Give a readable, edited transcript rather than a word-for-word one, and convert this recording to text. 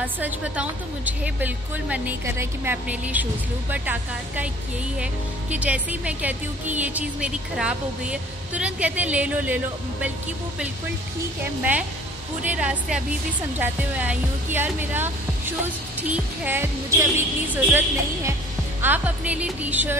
सच बताऊं तो मुझे बिल्कुल मन नहीं कर रहा है कि मैं अपने लिए शूज़ लूँ, बट आकार का एक यही है कि जैसे ही मैं कहती हूँ कि ये चीज़ मेरी ख़राब हो गई है, तुरंत कहते हैं ले लो ले लो, बल्कि वो बिल्कुल ठीक है। मैं पूरे रास्ते अभी भी समझाते हुए आई हूँ कि यार मेरा शूज़ ठीक है, मुझे अभी इतनी ज़रूरत नहीं है, आप अपने लिए टी शर्ट।